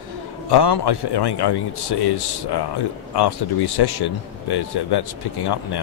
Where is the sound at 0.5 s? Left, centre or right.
Left.